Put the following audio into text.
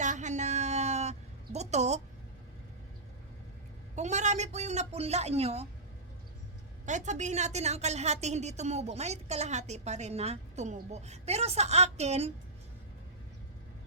Na buto, kung marami po yung napunla nyo, kahit sabihin natin na ang kalahati hindi tumubo, may kalahati pa rin na tumubo. Pero sa akin,